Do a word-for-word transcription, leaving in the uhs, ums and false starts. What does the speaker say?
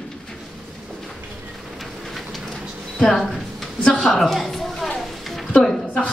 Так, Захаров. Кто это? Захаров.